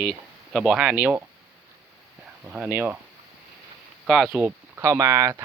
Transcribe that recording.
บ่อ5 นิ้ว บ่อ5 นิ้ว ก็สูบเข้ามา